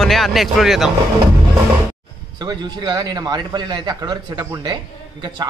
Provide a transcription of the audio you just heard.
ఉన్నాయో అన్నీ ఎక్స్ప్లోర్ చేద్దాం. సో చూసారు కదా, నేను మారేడుపల్లిలో అయితే అక్కడ వరకు సెటప్ ఉండే, ఇంకా.